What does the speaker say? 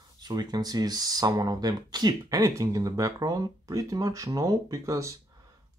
So we can see someone of them keep anything in the background. Pretty much no, because